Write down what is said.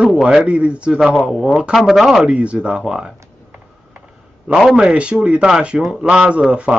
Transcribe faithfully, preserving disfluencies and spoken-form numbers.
我呀，利益最大化，我看不到利益最大化呀。老美修理大熊，拉着法。